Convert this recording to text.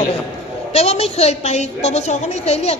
แต่ว่าไม่เคยไปปปชก็ไม่เคยเรียก